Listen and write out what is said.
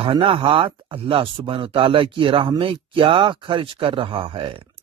दाहिना हाथ अल्लाह सुब्हानहू तआला की राह में क्या खर्च कर रहा है।